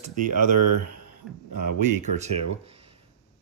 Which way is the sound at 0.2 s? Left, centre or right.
Right.